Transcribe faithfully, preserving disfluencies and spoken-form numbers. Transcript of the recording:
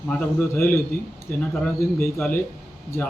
માથાકૂટો થયેલી હતી. તેના કારણે ગઈકાલે જે.